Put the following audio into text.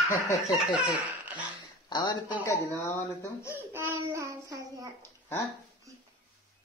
ᱟᱢᱟᱜ ᱧᱩᱛᱩᱢ ᱠᱟ ᱡᱤᱞᱚᱢ, ᱟᱢᱟᱜ ᱧᱩᱛᱩᱢ? ᱦᱮᱸ?